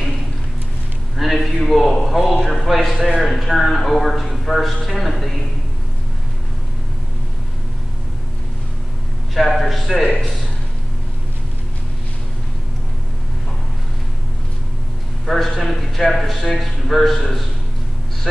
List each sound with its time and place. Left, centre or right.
1.1 s a man's voice: centre
9.3 s a man's voice: centre
15.2 s a man's voice: centre